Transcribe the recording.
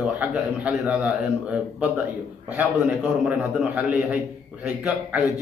Xagga maxaa la yihahdaa, badda iyo waxyaaba badan ay ka horumareen, haddana waxaa laleeyahay waxay ka.